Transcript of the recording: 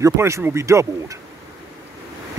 Your punishment will be doubled.